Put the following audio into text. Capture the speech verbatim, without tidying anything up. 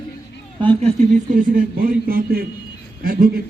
তার কাছটি মিস করেছিলেন বোলিং প্রান্তের অ্যাডভোকেট।